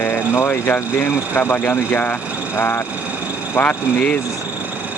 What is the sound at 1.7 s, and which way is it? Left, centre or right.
Speech, left.